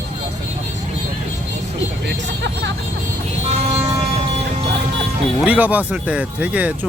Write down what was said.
우리가 봤을 때 되게 좀.